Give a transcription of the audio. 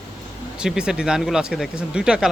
Three পিসের ডিজাইনগুলো আজকে দেখতেছেন, দুইটা কালার।